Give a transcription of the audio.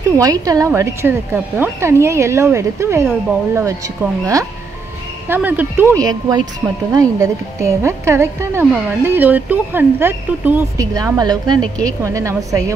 ஒயிட்டெல்லாம் வடித்ததுக்கப்புறம் தனியாக எல்லோ எடுத்து வேறு ஒரு பவுலில் வச்சுக்கோங்க. நம்மளுக்கு 2 எக் ஒயிட்ஸ் மட்டும்தான் இந்த இதுக்கு தேவை. கரெக்டாக நம்ம வந்து இது ஒரு 200 to 250 gram அளவுக்கு தான் இந்த கேக் வந்து நம்ம செய்ய.